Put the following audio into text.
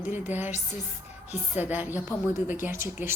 Değersiz hisseder, yapamadığı ve gerçekleştiremediği.